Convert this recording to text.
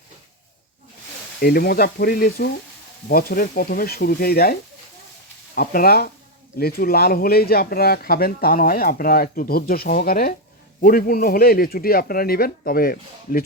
এই মোজাফফরি লিচু বছরের প্রথমে শুরুতেই দেয়। আপনারা লিচু লাল হলেই যে আপনারা খাবেন তা নয়, আপনারা একটু ধৈর্য সহকারে পরিপূর্ণ হলে এই লিচুটি আপনারা নেবেন। তবে লিচু।